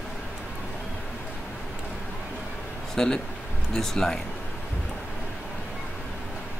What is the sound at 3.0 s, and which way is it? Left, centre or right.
Speech, centre.